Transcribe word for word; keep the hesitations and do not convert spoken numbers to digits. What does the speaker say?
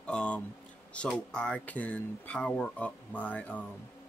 Um, so I can power up my, um,